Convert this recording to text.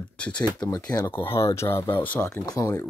To take the mechanical hard drive out so I can clone it.